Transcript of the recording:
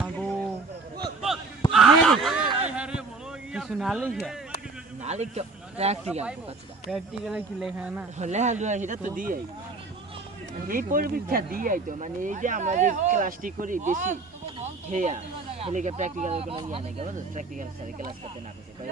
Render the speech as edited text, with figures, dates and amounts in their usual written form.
গো, কিছু না লিখে। না লিখতে প্র্যাকটিক্যাল বোকাচোদা। প্র্যাকটিক্যালে কি লেখা না? লেখা লুয়া সেটা তো দিয়েই, এই পরীক্ষা দিয়াই তো, মানে এই যে আমরা যে ক্লাসটি করি বেশি হেয়া হেলেকে প্র্যাকটিক্যালের কোনো ইয়া নাই, বুঝছো? Practical sir class করতে না করছে।